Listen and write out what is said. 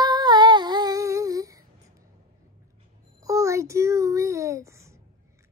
All I do is.